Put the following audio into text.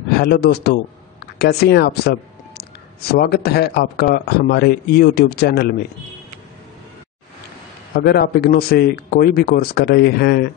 Hello दोस्तों, कैसे हैं आप सब। स्वागत है आपका हमारे YouTube channel में। अगर आप इग्नू से कोई भी कोर्स कर रहे हैं।